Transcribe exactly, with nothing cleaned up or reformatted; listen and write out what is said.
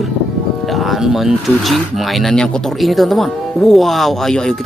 Dan mencuci mainan yang kotor ini teman-teman. Wow, ayo ayo kita.